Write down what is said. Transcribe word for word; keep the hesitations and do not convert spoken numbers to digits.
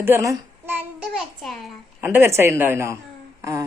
എന്ത് പറഞ്ഞു? രണ്ട് വെച്ചാളാ. രണ്ട് പെരച്ചായി ഉണ്ടാവിനോ? ആ.